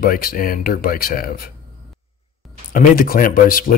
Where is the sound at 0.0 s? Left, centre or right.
Left.